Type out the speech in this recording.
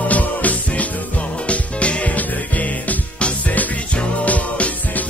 In the Lord. And again, I say rejoice in